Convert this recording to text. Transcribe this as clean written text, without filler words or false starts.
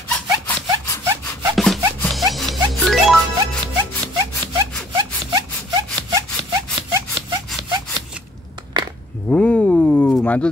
Mantul.